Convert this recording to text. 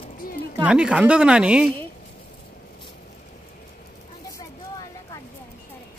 నాని అందదు నాని. అంటే పెద్దవాళ్ళే కట్ చేయాలి. సరే.